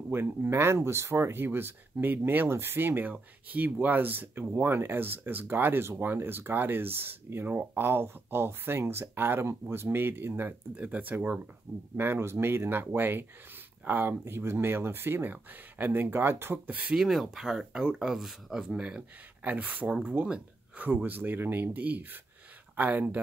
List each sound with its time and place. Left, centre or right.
0.1 s speech: right
16.6 s speech: right
16.9 s speech: centre; by 23.2 s right